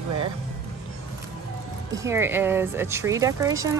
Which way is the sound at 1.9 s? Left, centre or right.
Centre.